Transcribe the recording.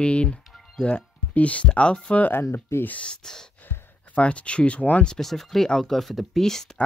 The Beast Alpha and the Beast. If I had to choose one specifically, I'll go for the Beast.